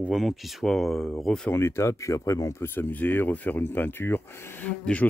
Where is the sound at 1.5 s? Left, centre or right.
Left.